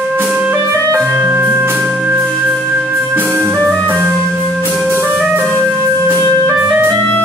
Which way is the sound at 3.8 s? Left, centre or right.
Right.